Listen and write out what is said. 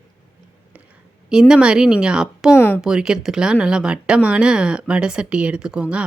இந்த மாதிரி நீங்கள் அப்பம் பொரிக்கிறதுக்கெலாம் நல்லா வட்டமான வடை சட்டி எடுத்துக்கோங்க.